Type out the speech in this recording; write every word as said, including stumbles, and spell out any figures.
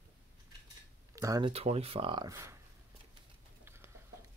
nine to twenty-five.